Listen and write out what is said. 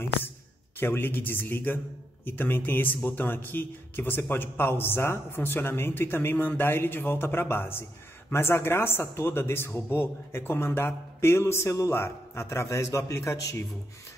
Que é o liga e desliga, e também tem esse botão aqui que você pode pausar o funcionamento e também mandar ele de volta para a base. Mas a graça toda desse robô é comandar pelo celular, através do aplicativo.